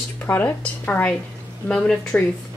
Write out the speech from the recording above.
Product. All right, moment of truth.